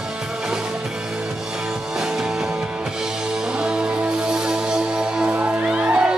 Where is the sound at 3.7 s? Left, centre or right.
Centre.